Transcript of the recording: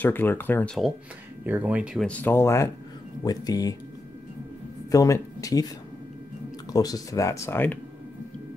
Circular clearance hole. You're going to install that with the filament teeth closest to that side.